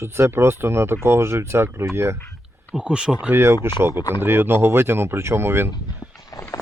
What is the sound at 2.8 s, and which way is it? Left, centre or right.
Speech, centre.